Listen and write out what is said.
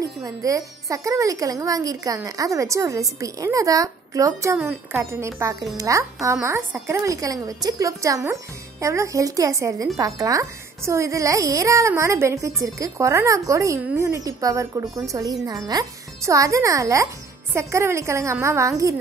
இன்னைக்கு வந்து சக்கரவள்ளி கிழங்கு வாங்கியிருக்காங்க. அதை வச்சு ஒரு ரெசிபி. என்னதா குலோப் ஜாமுன் காட்டுனே பார்க்குறீங்களா? ஆமாம், சக்கரவள்ளி கிழங்கு வச்சு குலோப் ஜாமுன் எவ்வளோ ஹெல்த்தியாக செய்கிறதுன்னு பார்க்கலாம். ஸோ இதில் ஏராளமான பெனிஃபிட்ஸ் இருக்குது. கொரோனா கூட இம்யூனிட்டி பவர் கொடுக்குன்னு சொல்லியிருந்தாங்க. ஸோ அதனால் சக்கரவள்ளி கிழங்கு அம்மா வாங்கியிருந்தாங்க.